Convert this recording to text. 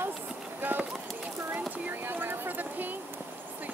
Go deeper into your corner for the pink. So